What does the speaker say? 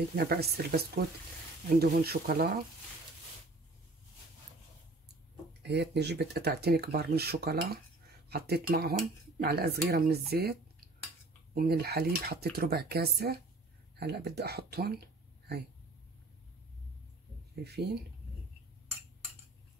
هيك بقص البسكوت. عنده هون شوكولا، هيتني جبت قطعتين كبار من الشوكولا، حطيت معهم معلقة صغيرة من الزيت ومن الحليب حطيت ربع كاسة. هلا بدي احطهم، هاي شايفين.